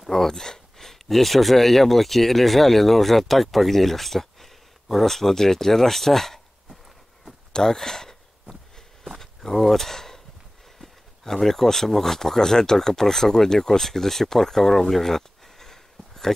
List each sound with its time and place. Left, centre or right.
0.0 s speech: centre
7.5 s a sound: centre
9.6 s speech: centre
11.2 s speech: centre